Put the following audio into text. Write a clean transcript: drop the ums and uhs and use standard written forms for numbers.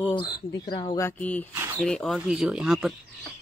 तो दिख रहा होगा कि मेरे और भी जो यहाँ पर।